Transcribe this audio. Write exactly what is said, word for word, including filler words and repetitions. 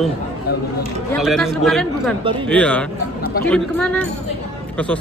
Yang kertas kemarin bukan? Iya. Kirim kemana? Ke.